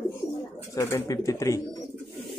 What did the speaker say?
7:53.